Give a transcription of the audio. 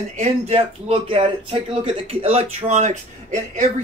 An in-depth look at it, take a look at the electronics and everything.